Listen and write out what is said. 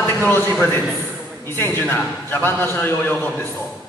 Technology presents 2017 Japan National Yo-Yo Contest。